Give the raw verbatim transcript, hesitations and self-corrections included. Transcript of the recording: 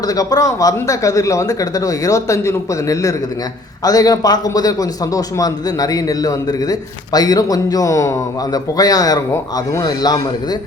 அதுக்கப்புறம் வந்த கதிரில் வந்து கிட்டத்தட்ட ஒரு இருபத்தஞ்சி முப்பது நெல் இருக்குதுங்க. அதை பார்க்கும்போதே கொஞ்சம் சந்தோஷமாக இருந்தது. நிறைய நெல் வந்திருக்குது. பயிரும் கொஞ்சம் அந்த புகையாக இறங்கும், அதுவும் இல்லாமல் இருக்குது.